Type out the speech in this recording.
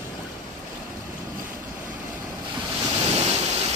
(no speech)